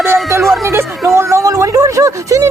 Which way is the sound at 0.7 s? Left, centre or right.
Right.